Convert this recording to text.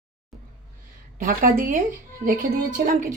ঢাকা দিয়ে রেখে দিয়েছিলাম কিছু।